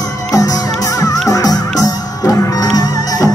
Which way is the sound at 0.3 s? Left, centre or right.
Left.